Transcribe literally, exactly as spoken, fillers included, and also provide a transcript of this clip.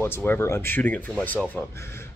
Whatsoever. I'm shooting it from my cell phone.